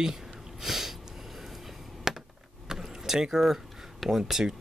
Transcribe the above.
Tinker, 1, 2,